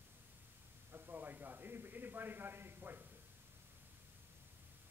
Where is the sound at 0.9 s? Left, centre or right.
Right.